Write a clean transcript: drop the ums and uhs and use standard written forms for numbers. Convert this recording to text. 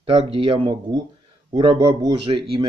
Так, где я могу, у раба Божия имя.